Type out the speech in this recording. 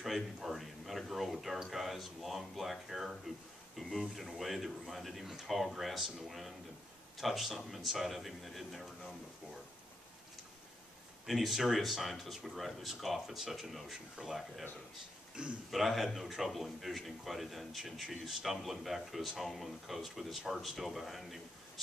Trading party and met a girl with dark eyes and long black hair who moved in a way that reminded him of tall grass in the wind and touched something inside of him that he'd never known before. Any serious scientist would rightly scoff at such a notion for lack of evidence. But I had no trouble envisioning Kwäday Dän Ts'inchi stumbling back to his home on the coast with his heart still behind him,